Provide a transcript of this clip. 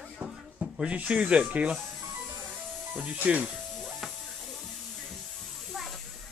Where's your shoes at, Keela? Where's your shoes?